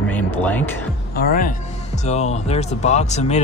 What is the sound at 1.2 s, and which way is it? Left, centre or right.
Speech, left.